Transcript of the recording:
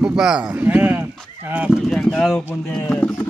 Pupa. Pues ya andado donde.